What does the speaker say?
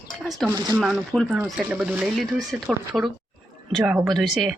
આજ તો અમારે જમવાનું ફૂલ ભરવું છે એટલે બધું લઈ લીધું છે થોડુંક થોડુંક. જો આવું બધું છે.